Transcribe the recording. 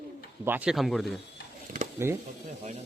বাজকে খাম করে দেবে দেখি।